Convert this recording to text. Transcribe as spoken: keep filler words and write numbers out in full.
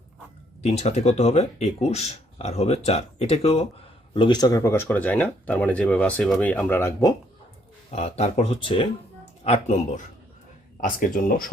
তিন সাথে কত হবে? একুশ, আর হবে চার। এটাকেও লঘিষ্ঠ আকারে প্রকাশ করা যায় না, তার মানে যেভাবে আছে এভাবেই আমরা রাখবো। তারপর হচ্ছে আট নম্বর আজকের জন্য।